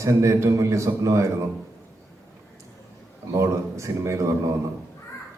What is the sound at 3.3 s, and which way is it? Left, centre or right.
Speech, right.